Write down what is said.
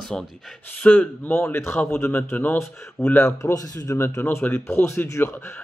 Incendie. Seulement les travaux de maintenance ou un processus de maintenance ou les procédures.